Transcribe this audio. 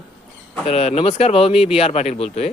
तर नमस्कार भाऊ, मी BR Patil बोलतोय.